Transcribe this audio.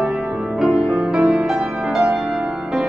(no speech)